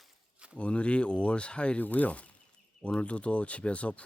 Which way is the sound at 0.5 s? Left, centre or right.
Left.